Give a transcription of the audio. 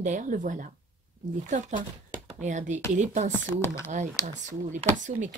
D'ailleurs, le voilà. Il est top, hein. Regardez. Et les pinceaux, les pinceaux, mais.